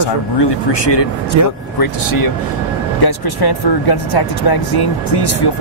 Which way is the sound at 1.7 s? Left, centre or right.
Left.